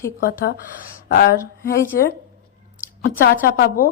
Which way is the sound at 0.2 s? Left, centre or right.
Left.